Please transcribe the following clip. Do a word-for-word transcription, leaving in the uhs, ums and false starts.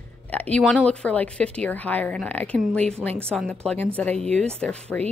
You wanna look for like fifty or higher, and I can leave links on the plugins that I use. They're free.